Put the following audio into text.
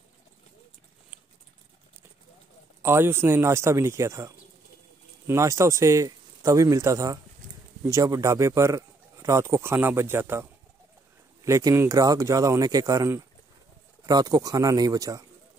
आज उसने नाश्ता भी नहीं किया था। नाश्ता उसे तभी मिलता था जब ढाबे पर रात को खाना बच जाता, लेकिन ग्राहक ज़्यादा होने के कारण रात को खाना नहीं बचा।